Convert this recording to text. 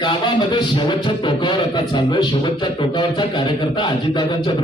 गावामध्ये शेवटच्या टोकावर आता चाललोय. शेवटच्या टोकावरचा कार्यकर्ता अजितदादांच्या.